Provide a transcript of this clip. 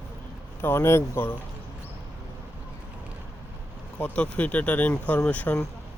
এটা অনেক বড়। কত ফিট এটার ইনফরমেশন।